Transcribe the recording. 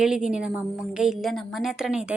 ಹೇಳಿದ್ದೀನಿ ನಮ್ಮ ಅಮ್ಮಂಗೆ, ಇಲ್ಲ ನಮ್ಮ ಮನೆ ಹತ್ರನೇ ಇದೆ.